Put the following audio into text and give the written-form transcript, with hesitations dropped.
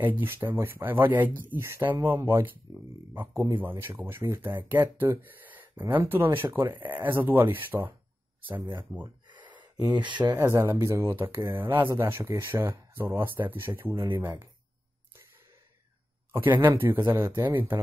Egy Isten, vagy egy Isten van, vagy akkor mi van, és akkor most hirtelen kettő, meg nem tudom, és akkor ez a dualista szemléletmód. És ez ellen bizony voltak lázadások, és Zoroasztert is egy hun öli meg. Akinek nem tudjuk az eredeti nevét, mert